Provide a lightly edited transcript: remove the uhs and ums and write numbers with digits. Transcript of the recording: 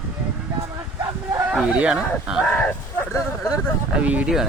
Video ആണ്. ആ video ആണ്.